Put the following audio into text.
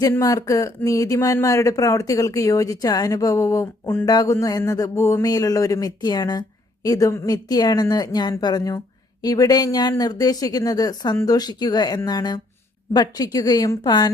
നീതിമാന്മാരുടെ പ്രവൃത്തികൾക്ക് യോജിച്ച അനുഭവവും ഉണ്ടാകുന്നു എന്നത് ഭൂമിയിലുള്ള ഒരു മിഥ്യയാണ്. ഇതും മിഥ്യയാണെന്ന് ഞാൻ പറഞ്ഞു. ഇവിടെ ഞാൻ നിർദ്ദേശിക്കുന്നത് സന്തോഷിക്കുക എന്നാണ്. ഭക്ഷിക്കുകയും പാനം